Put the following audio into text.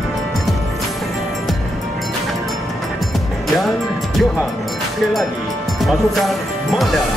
Dan Johan, sekali lagi pasukan Mada.